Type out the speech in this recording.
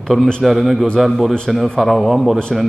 Turmushlarini go'zal bo'lishini, farovon bo'lishini.